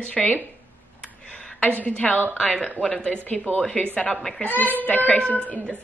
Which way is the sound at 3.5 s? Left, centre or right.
Left.